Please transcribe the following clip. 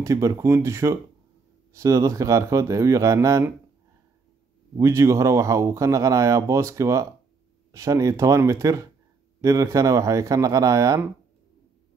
Barkuundisho sida dadka qaarkood ay u yaqaanaan. Wejiga hore waxa uu ka naqanayaa booskiiba 15 mitir, dhirirkana waxay ka naqanayaan.